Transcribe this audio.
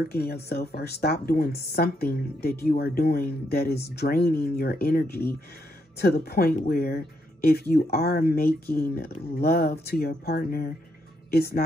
Working yourself or stop doing something that you are doing that is draining your energy to the point where if you are making love to your partner, it's not.